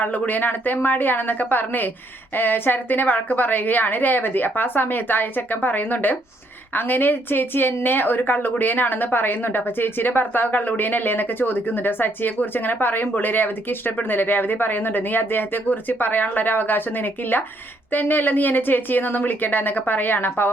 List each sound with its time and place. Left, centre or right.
0.0 s a woman's voice: left